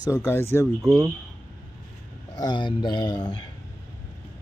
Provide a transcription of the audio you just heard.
So guys, here we go, and.